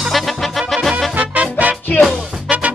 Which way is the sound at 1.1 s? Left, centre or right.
Right.